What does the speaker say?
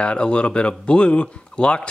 Add a little bit of blue Loctite.